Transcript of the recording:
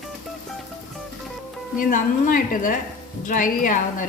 ഇനി നന്നായിട്ടിത് ഡ്രൈ ആവുന്ന.